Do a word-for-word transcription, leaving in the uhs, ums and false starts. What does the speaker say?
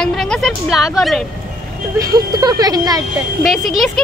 रंग बिरंगा सिर्फ ब्लैक और रेड। बेसिकली इसके।